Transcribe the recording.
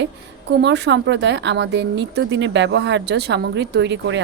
কুমার সম্প্রদায় আমাদের নিত্যদিনের ব্যবহার্য সামগ্রী তৈরি করে।